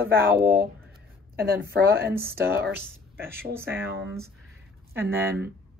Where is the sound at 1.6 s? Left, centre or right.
Right.